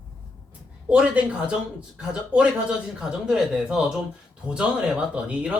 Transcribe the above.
오래된 가정, 오래 가져진 가정들에 대해서 좀 도전을 해봤더니 이런.